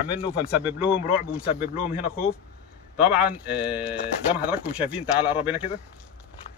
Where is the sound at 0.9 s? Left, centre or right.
Centre.